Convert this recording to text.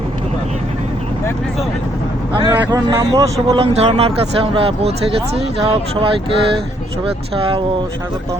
আমরা এখন নামবো সুবলং ঝর্ণার কাছে, আমরা পৌঁছে গেছি। যা হোক, সবাইকে শুভেচ্ছা ও স্বাগতম।